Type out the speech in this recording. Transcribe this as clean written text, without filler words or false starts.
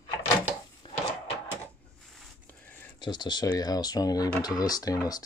Just to show you how strong it is, even to this stainless